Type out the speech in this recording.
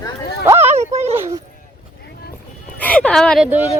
ও আমি কইলাম আমারে দুই।